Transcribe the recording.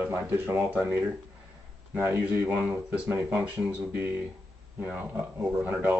My digital multimeter. Now usually one with this many functions would be, you know, over $100.